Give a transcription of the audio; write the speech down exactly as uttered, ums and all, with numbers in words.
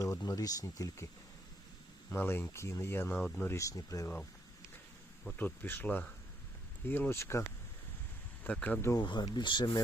Однорічні тільки маленькі, я на однорічні прививав. Отут пішла гілочка така довга, більше.